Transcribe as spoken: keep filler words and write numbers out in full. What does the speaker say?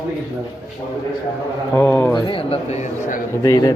ಓ. ಎಲ್ಲ ತಯಾರಿಸಿ. ಇದೆ ಇದೆ.